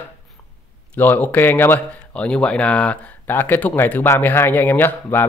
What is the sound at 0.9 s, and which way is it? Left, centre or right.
Speech, left.